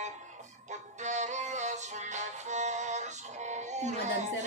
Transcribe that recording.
Mga dancer.